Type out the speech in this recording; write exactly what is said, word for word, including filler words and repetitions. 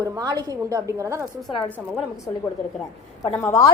ஒரு மாளிகை உண்டு அப்படிங்கிறத ரசூல் ஸல்லல்லாஹு அலைஹி வஸல்லம் அவங்க நமக்கு சொல்லிக் கொடுத்திருக்கிறாங்க. இப்போ நம்ம வாழ்.